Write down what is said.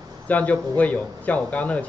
这样就不会有像我刚刚那个。